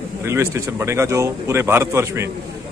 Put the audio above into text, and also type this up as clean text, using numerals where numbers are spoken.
Railway station बनेगा जो पूरे भारतवर्ष में।